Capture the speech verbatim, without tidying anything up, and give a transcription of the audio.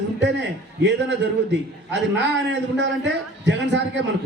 ఉంటేనే ఏదైనా జరుగుద్ది. అది నా అనేది ఉండాలంటే జగన్ సార్కే మనకు.